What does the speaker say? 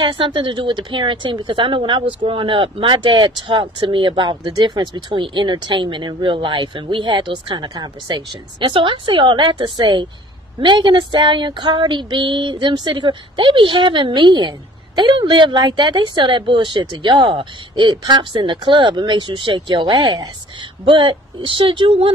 Has something to do with the parenting? Because I know when I was growing up, my dad talked to me about the difference between entertainment and real life, and we had those kind of conversations. And so I say all that to say, Megan Thee Stallion, Cardi B, them city girls, they be having men. They don't live like that. They sell that bullshit to y'all. It pops in the club and makes you shake your ass. But should you want